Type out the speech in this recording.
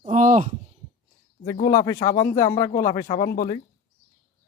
যে গোলাপি সাবান, যে আমরা গোলাপি সাবান বলি।